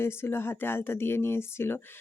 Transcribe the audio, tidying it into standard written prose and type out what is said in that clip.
এসেছিলো, হাতে আলতা দিয়ে নিয়ে এসেছিলো।